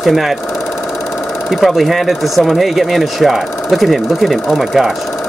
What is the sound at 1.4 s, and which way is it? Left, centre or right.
Speech, centre.